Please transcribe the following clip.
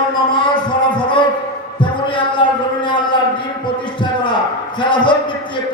নামাজ পড়া ফরজ, তেমনি আল্লাহর জমিনে আল্লাহর দ্বীন প্রতিষ্ঠা করা, খেলাফত ভিত্তিক।